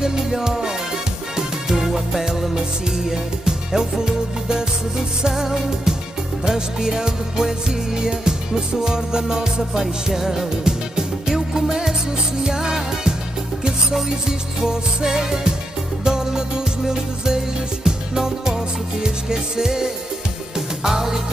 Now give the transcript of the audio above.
Melhor. Tua pele macia é o veludo da sedução, transpirando poesia no suor da nossa paixão. Eu começo a sonhar que só existe você, dona dos meus desejos, não posso te esquecer.